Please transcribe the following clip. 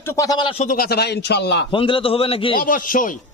একটু কথা বলার সুযোগ আছে ভাই ইনশাল্লাহ। ফোন দিলে তো হবে নাকি? অবশ্যই।